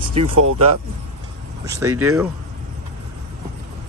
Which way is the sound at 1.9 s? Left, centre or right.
Right.